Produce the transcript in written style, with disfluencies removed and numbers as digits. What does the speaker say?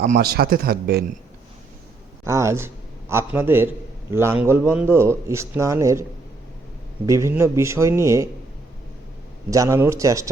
আমার সাথে থাকবেন। আজ আপনাদের লাঙ্গলবন্দ স্নানের বিভিন্ন বিষয় নিয়ে জানানোর চেষ্টা।